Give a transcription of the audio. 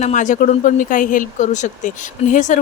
माझ्याकडून पण मी काही हेल्प करू शकते. पण हे सर्व.